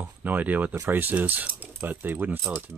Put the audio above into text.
No idea what the price is, but they wouldn't sell it to me.